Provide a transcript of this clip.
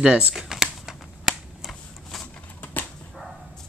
Desk.